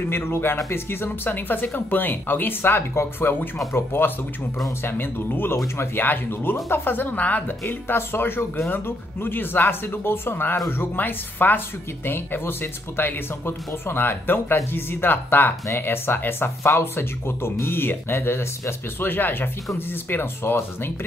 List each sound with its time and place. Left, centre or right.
0.1 s speech: left
7.9 s speech: left